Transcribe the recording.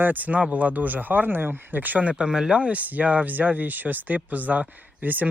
Ціна була дуже гарною. Якщо не помиляюсь, я взяв її щось типу за